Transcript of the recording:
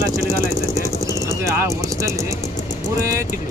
ಚಳಿಗಾಲ ಇದ್ದಂಗೆ ನಮಗೆ ಆ ವರ್ಷದಲ್ಲಿ 3 ತಿಂಗಳು.